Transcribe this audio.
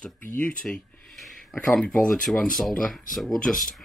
A beauty. I can't be bothered to unsolder, so we'll just